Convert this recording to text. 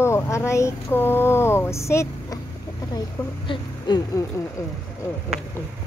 Aray ko. Sit. Aray ko.